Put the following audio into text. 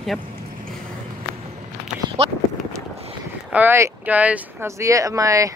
Yep. What? Alright, guys, that's the end of my